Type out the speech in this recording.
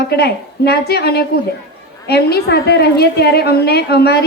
અકળાય, નાચે અને કૂદે. એમની સાથે રહીએ ત્યારે અમને અમારી.